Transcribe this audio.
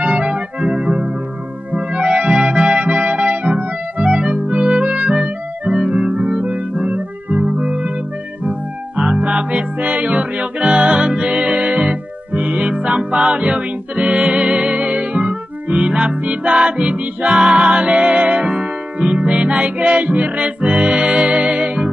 Atravessei o Rio Grande e em São Paulo eu entrei, e na cidade de Jales entrei na igreja e rezei.